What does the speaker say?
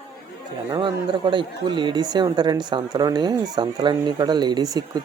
జనం అందరూ కూడా ఎక్కువ లేడీసే ఉంటారండి సంతలోనే. సంతలన్నీ కూడా లేడీస్ ఎక్కువ.